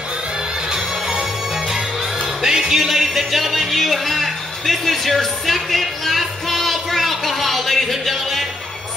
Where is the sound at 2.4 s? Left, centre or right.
Centre.